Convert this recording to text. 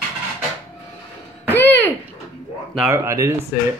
Two. No, I didn't see it.